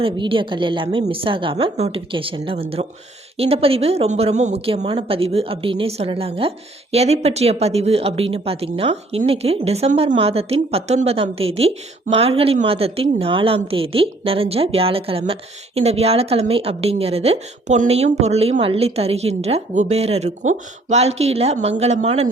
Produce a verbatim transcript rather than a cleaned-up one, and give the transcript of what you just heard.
வீடியோக்கள் எல்லாமே மிஸ் ஆகாமல் நோட்டிஃபிகேஷனில் வந்துடும். இந்த பதிவு ரொம்ப ரொம்ப முக்கியமான பதிவு அப்படின்னே சொல்லலாங்க. எதை பற்றிய பதிவு அப்படின்னு பார்த்தீங்கன்னா, இன்றைக்கி டிசம்பர் மாதத்தின் பத்தொன்பதாம் தேதி, மார்கழி மாதத்தின் நாலாம் தேதி நிறைஞ்ச வியாழக்கிழமை. இந்த வியாழக்கிழமை அப்படிங்கிறது பொன்னையும் பொருளையும் அள்ளி தருகின்ற குபேரருக்கும் வாழ்க்கையில் மங்களமான